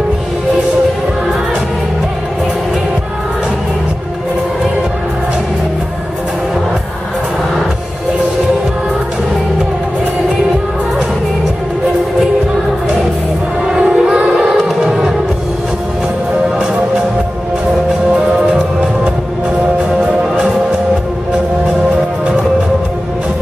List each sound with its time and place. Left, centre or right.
13.7 s music: centre
18.1 s music: right